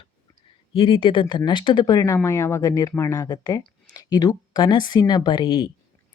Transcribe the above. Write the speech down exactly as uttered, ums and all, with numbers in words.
ಈ ರೀತಿಯಾದಂಥ ನಷ್ಟದ ಪರಿಣಾಮ ಯಾವಾಗ ನಿರ್ಮಾಣ ಆಗುತ್ತೆ? ಇದು ಕನಸಿನ ಬರೆ.